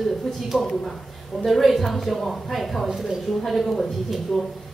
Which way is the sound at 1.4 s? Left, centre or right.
Centre.